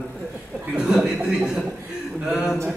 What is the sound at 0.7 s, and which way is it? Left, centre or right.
A man's voice, centre.